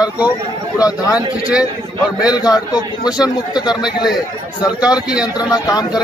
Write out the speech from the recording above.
को पूरा ध्यान खींचे और मेलघाट को कुपोषण मुक्त करने के लिए सरकार की यंत्रणा काम करे।